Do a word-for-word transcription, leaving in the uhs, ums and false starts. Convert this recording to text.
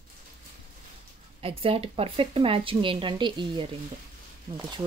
Exact perfect matching ఏంటంటే ఈ ear ring మీకు చూ.